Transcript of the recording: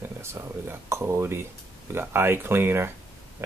And that's all. We got Kodi. We got iCleaner.